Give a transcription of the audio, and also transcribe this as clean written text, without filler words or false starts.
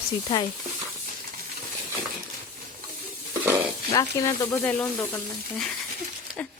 થાય. બાકીના તો બધા લોંદો કરી નાખે.